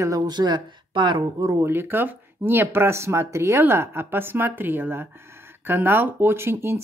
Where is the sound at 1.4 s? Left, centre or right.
Right.